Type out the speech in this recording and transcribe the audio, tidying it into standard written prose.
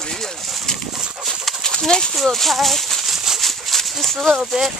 Nick's a little tired. Just a little bit.